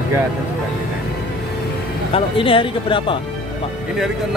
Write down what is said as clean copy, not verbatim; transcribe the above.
Dan sebagainya. Kalau ini hari keberapa, Pak? Ini hari ke-6.